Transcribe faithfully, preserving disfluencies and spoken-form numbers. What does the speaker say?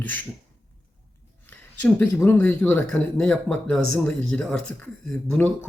Düşünün. Şimdi peki bununla ilgili olarak hani ne yapmak lazımla ilgili artık bunu